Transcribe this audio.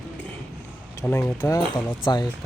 Cov neeg tab tom los txais.